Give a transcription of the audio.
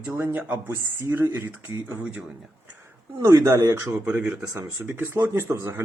Виділення або сірі рідкі виділення. Ну і далі, якщо ви перевірите самі собі кислотність, то взагалі.